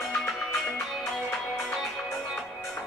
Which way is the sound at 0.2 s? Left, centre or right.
Centre.